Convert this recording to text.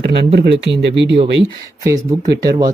நண்பர்களுக்கு இந்த வீடியோவை ஃபேஸ்புக், ட்விட்டர்,